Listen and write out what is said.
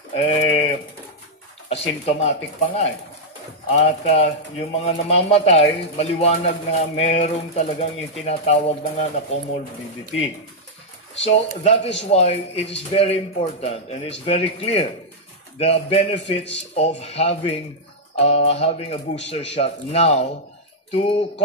Eh, asymptomatic pa nga eh. At yung mga namamatay, maliwanag na merong talagang yung tinatawag na nga na comorbidity. So that is why it is very important and it's very clear the benefits of having a booster shot now to.